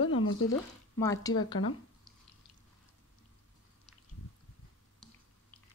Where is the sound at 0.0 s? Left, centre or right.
Left.